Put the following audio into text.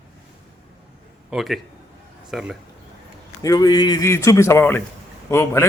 Okay సర్లే, ఇది చూపిస్తావా వాళ్ళకి? ఓ భలే.